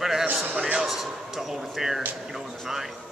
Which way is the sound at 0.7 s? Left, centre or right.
Centre.